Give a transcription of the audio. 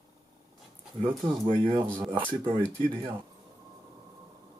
A lot of wires are separated here.